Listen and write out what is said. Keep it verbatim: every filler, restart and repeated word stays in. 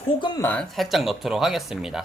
소금만 살짝 넣도록 하겠습니다.